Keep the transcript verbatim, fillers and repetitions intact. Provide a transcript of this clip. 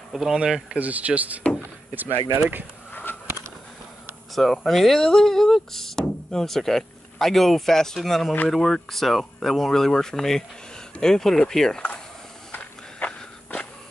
With it on there, because it's just, it's magnetic. So, I mean, it, it, it looks, it looks okay. I go faster than that on my way to work, so that won't really work for me. Maybe I put it up here.